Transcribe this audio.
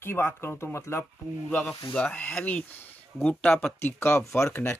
की बात करूँ तो मतलब पूरा का पूरा हैवी गोटा पत्ती का वर्क नेक।